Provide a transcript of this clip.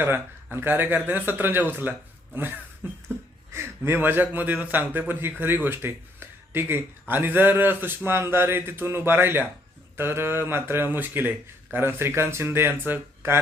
करा आणि कार्यकर्त्याने सतरंजा उचला. मी मजाकमध्ये सांगतोय, पण ही खरी गोष्ट आहे. ठीक आहे. आणि जर सुषमा अंधारे तिथून उभा राहिल्या तर मात्र मुश्किल आहे, कारण श्रीकांत शिंदे यांचं.